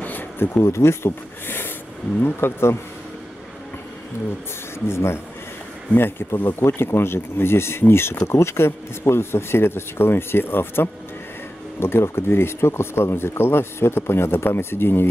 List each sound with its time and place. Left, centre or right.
0.0 s a sound: left
0.6 s speech: left
2.2 s speech: left
4.7 s speech: left
5.9 s speech: left